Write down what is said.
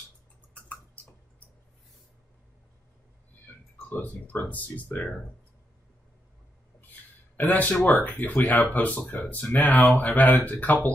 And closing parentheses there. And that should work if we have postal code. So now I've added a couple